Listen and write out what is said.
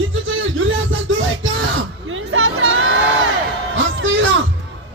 민주주의를 유리한 사람 누구일까? 윤석열! 맞습니다.